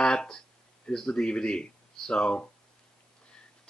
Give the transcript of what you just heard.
That is the DVD. So.